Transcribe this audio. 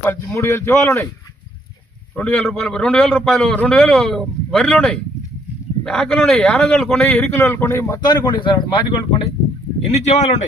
3000 జీవాలు ఉన్నాయి, 2000 రూపాయలు, 2000 రూపాయలు, 2000 వరిలు ఉన్నాయి, మేకలు ఉన్నాయి, యానదోళ్ళకు ఉన్నాయి, ఎరుకల వాళ్ళకు ఉన్నాయి, మొత్తానికి ఉన్నాయి సార్. మాదిగోళ్ళకు ఉన్నాయి, ఎన్ని జీవాలు ఉన్నాయి.